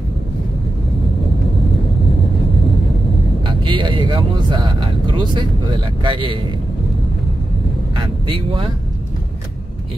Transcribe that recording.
Aquí ya llegamos al cruce de la calle Antigua.